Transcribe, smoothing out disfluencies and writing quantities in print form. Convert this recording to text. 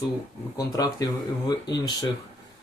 Контрактів в інших.